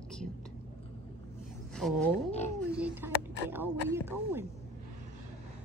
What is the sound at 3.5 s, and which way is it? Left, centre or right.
Speech, centre.